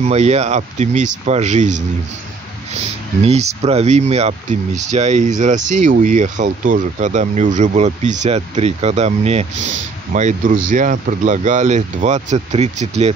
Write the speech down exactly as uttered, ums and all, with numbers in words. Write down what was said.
Я оптимист по жизни. Неисправимый оптимист. Я из России уехал тоже, когда мне уже было пятьдесят три, когда мне мои друзья предлагали двадцать-тридцать лет.